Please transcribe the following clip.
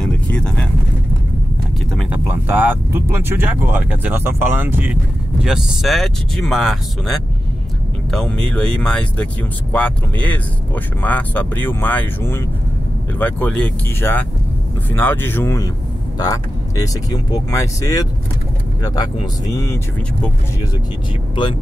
Aqui, tá vendo? Aqui também tá plantado, tudo plantio de agora, quer dizer, nós estamos falando de dia 7 de março, né? Então milho aí mais daqui uns 4 meses, poxa, março, abril, maio, junho, ele vai colher aqui já no final de junho, tá? Esse aqui um pouco mais cedo, já tá com uns 20 e poucos dias aqui de